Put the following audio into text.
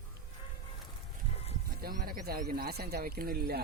മറ്റവന്മാരൊക്കെ ചവയ്ക്കുന്നു, ആശാൻ ചവയ്ക്കുന്നില്ല.